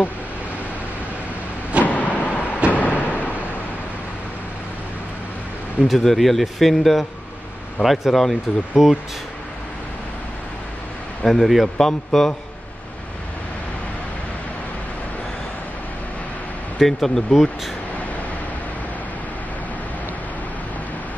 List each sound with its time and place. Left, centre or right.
1.9 s vehicle: left
2.7 s a sound: left
5.9 s a man's voice: centre
11.2 s a man's voice: centre
16.7 s speech: centre